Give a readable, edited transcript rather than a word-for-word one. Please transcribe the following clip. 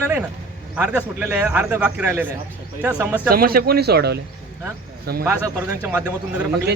नाही ना, अर्ध्या सुटलेल्या आहे, अर्ध्या बाकी राहिलेल्या आहे. त्या समस्या समस्या कोणी सोडवल्या? हा? समस्या. बाळासाहेब थोरातांच्या माध्यमातून नगरपालिका.